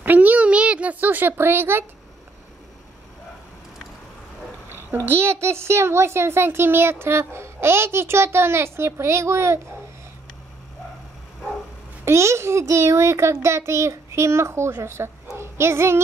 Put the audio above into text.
Они умеют на суше прыгать. Где-то 7-8 сантиметров. Эти что-то у нас не прыгают. Видели вы когда-то их в фильмах ужасов? Если